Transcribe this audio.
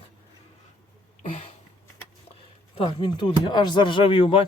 Так, він тут є, аж заржавів, бачите.